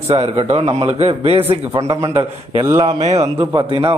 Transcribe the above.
இருக்கட்டும், நம்மளுக்கு பேசிக் ஃபண்டமெண்டல் எல்லாமே வந்து பார்த்தீங்கன்னா.